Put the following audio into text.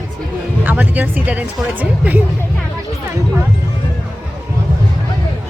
আমাদের জন্য seat arrange করেছে।